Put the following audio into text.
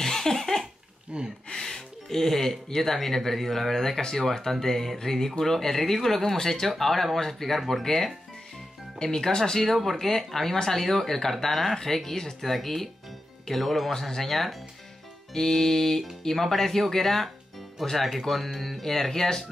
Yo también he perdido, la verdad es que ha sido bastante ridículo. El ridículo que hemos hecho, ahora vamos a explicar por qué. En mi caso ha sido porque a mí me ha salido el Kartana GX, este de aquí, que luego lo vamos a enseñar. Y me ha parecido que era, o sea, que con energías